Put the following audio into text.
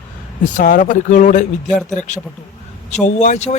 നിസ്സാര പരിക്കുകളോടെ വിദ്യാർത്ഥി രക്ഷപ്പെട്ടു. ചൊവ്വാഴ്ച.